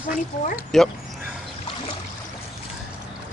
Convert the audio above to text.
24? Yep.